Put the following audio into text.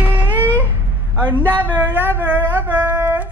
Are never, ever, ever.